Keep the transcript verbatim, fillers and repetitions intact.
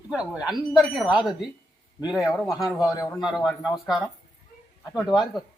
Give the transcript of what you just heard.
అందరికీ రాదు అది. మీరు ఎవరు మహానుభావులు ఎవరున్నారో వారికి నమస్కారం. అటువంటి వారికి.